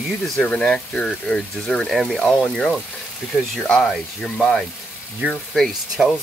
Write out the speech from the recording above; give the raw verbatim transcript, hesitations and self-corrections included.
You deserve an actor or deserve an Emmy all on your own because your eyes, your mind, your face tells.